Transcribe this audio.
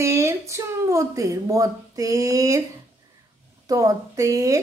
74, 72, 73.